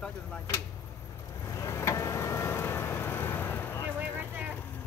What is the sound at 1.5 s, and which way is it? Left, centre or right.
Vehicle, left.